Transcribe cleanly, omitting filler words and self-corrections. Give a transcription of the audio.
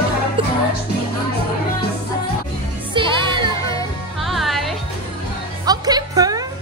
See you. Hi. Okay, per.